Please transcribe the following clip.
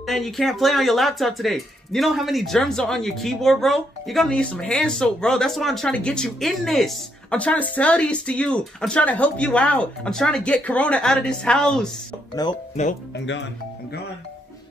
And you can't play on your laptop today. You know how many germs are on your keyboard, bro? You're gonna need some hand soap, bro. That's why I'm trying to get you in this. I'm trying to sell these to you. I'm trying to help you out. I'm trying to get Corona out of this house. Nope, nope. I'm gone. I'm gone.